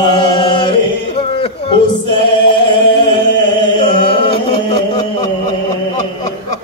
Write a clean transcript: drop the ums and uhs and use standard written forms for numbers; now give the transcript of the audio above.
Hussain.